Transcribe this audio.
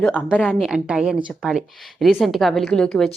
అంబరాన్ని అంటాయి అని చెప్పాలి. రీసెంట్గా వెలుగులోకి వచ్చి.